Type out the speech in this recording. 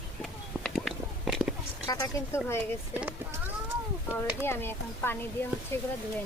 কাটা কিন্তু হয়ে গেছে অলরেডি। আমি এখন পানি দিয়ে হচ্ছে এগুলো ধুয়ে।